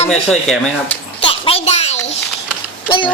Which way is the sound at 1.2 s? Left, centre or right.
Left.